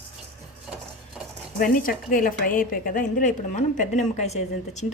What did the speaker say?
ఇవన్నీ చక్కగా ఇలా ఫ్రై అయిపోయాయి కదా. ఇందులో ఇప్పుడు మనం పెద్ద నిమ్మకాయ సైజ్ అంత చింత